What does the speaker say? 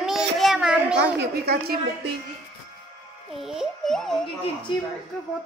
咪，妈咪。较翕，伊较节目啲。紧紧节目。